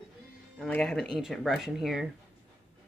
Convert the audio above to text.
And like I have an ancient brush in here.